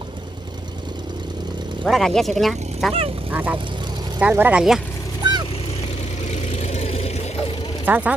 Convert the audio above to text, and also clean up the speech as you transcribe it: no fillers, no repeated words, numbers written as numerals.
बोरा घालिया शिकण्या, चाल. हा चाल चाल, बोरा घालिया, चाल चाल.